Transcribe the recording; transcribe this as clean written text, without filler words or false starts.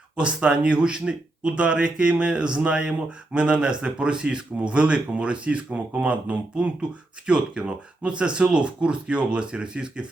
Останній гучний удар, який ми знаємо, ми нанесли по російському великому російському командному пункту в Тьоткіно. Ну, це село в Курській області Російської.